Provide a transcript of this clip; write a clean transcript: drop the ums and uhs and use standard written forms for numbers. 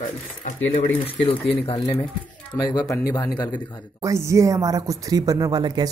अकेले बड़ी मुश्किल होती है निकालने में, तो मैं एक बार पन्नी बाहर निकाल के दिखा देता हूँ। गाइस ये है हमारा कुछ 3 बर्नर वाला गैस।